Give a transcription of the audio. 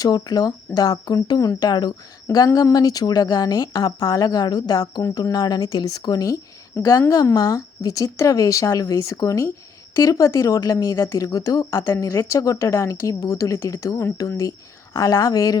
చోట్లో దాక్కుంటూ ఉంటాడు. గంగమ్మని చూడగానే ఆ పాలగాడు దాక్కుంటున్నాడని తెలుసుకొని గంగమ్మ విచిత్ర వేషాలు వేసుకొని తిరుపతి రోడ్ల మీద తిరుగుతూ అతన్ని రెచ్చగొట్టడానికి బూతులు తిడుతూ ఉంటుంది. అలా వేరు.